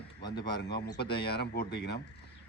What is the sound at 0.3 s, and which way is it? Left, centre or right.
Speech, left.